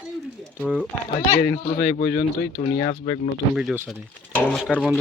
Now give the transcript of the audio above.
তো আজকের ইনফরমেশন এই পর্যন্তই। তো নিয়ে আসবো এক নতুন ভিডিওর সাথে। নমস্কার বন্ধু।